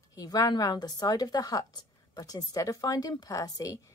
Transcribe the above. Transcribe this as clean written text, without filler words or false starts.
He ran round the side of the hut, but instead of finding Percy,